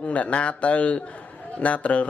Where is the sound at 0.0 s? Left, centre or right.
Left.